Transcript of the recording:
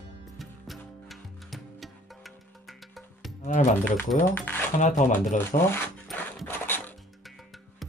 하나를 만들었고요. 하나 더 만들어서.